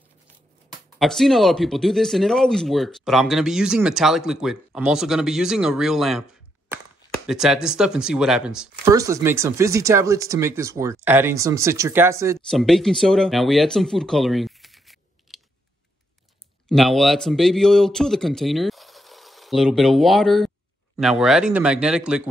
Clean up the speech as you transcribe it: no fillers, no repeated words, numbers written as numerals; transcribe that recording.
I've seen a lot of people do this and it always works, but I'm going to be using metallic liquid. I'm also going to be using a real lamp. Let's add this stuff and see what happens. First, let's make some fizzy tablets to make this work. Adding some citric acid, some baking soda. Now we add some food coloring. Now we'll add some baby oil to the container, a little bit of water. Now we're adding the magnetic liquid.